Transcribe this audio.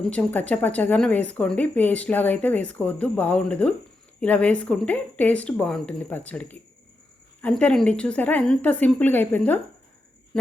కొంచెం కచ్చపచ్చగానే వేసుకోండి, పేస్ట్ లాగా అయితే వేసుకోవద్దు, బాగుండదు. ఇలా వేసుకుంటే టేస్ట్ బాగుంటుంది పచ్చడికి. అంతేనండి. చూసారా ఎంత సింపుల్గా అయిపోయిందో.